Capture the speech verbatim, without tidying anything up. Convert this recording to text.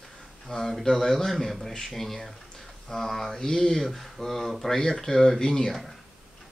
К Далай-Ламе обращение и проект «Венера».